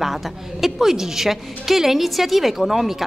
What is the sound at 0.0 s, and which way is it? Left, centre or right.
A woman's voice, centre.